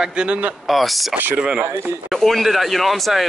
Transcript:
In, isn't it? Oh, I should have, innit? Under that, you know what I'm saying?